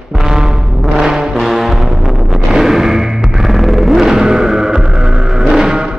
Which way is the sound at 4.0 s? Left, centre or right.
Centre.